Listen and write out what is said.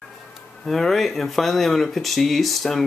Alright, and finally I'm going to pitch the yeast. I'm